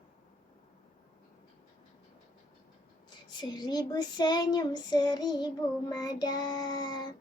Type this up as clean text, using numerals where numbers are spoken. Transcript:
Seribu senyum, seribu mada.